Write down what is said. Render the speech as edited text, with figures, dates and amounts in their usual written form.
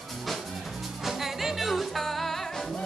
And in due time.